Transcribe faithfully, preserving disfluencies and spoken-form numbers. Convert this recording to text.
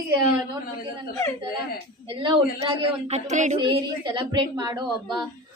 ನೋಡ್ಬಿಟ್ಟು ನನ್ಗೆ ಒಂಥರ ಎಲ್ಲ ಒಟ್ಟಾಗಿ ಒಂದು ಕುಟುಂಬ ಸೇರಿ ಸೆಲೆಬ್ರೇಟ್ ಮಾಡೋ ಹಬ್ಬ.